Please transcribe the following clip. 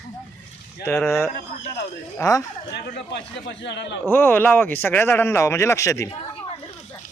तर हां, हो, लावा की सगळ्या झाडांना लावा, म्हणजे लक्षात येईल.